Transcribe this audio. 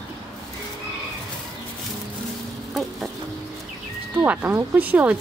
Ой, что там, укусила?